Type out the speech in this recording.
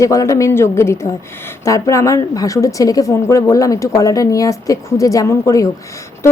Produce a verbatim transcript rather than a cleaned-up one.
যে কলাটা মেন যজ্ঞে দিতে হয়। তারপর আমার ভাসুরের ছেলেকে ফোন করে বললাম একটু কলাটা নিয়ে আসতে, খুঁজে যেমন করেই হোক। তো।